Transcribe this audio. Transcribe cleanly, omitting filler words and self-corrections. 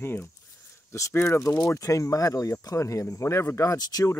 Him. The Spirit of the Lord came mightily upon him, and whenever God's children